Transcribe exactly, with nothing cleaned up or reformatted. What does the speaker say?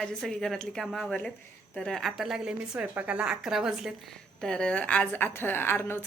माझी सगळी घरातली कामं आवरलेत. तर आता लागले मी स्वयंपाकाला, अकरा वाजलेत. तर आज आथ अर्णवचं.